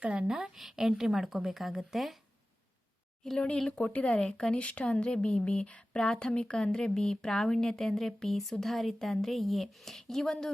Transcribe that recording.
ಗಳನ್ನು ಎಂಟ್ರಿ ಮಾಡ್ಕೋಬೇಕಾಗತ್ತೆ. ಇಲ್ಲಿ ನೋಡಿ, ಇಲ್ಲಿ ಕೊಟ್ಟಿದ್ದಾರೆ, ಕನಿಷ್ಠ ಅಂದರೆ BB, ಪ್ರಾಥಮಿಕ ಅಂದರೆ ಬಿ, ಪ್ರಾವೀಣ್ಯತೆ ಅಂದರೆ ಪಿ, ಸುಧಾರಿತ ಅಂದರೆ ಎ. ಈ ಒಂದು.